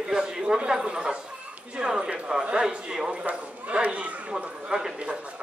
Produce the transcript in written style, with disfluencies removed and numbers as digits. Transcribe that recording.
東大北君の勝ち。以上の結果、第1位大北君、第2位月本君が決定いたしました。